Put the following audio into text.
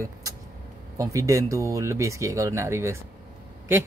Confident tu lebih sikit kalau nak reverse. Okay.